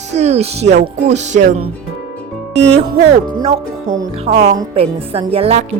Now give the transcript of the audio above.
ซื่อเฉียวกู้เซิง มีฮูปนกหงส์ทองเป๋นสัญลักษณ์